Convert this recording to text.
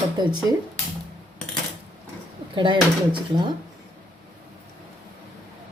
பற்ற வச்சு கடாய் அடுப்பில் வச்சுக்கலாம்.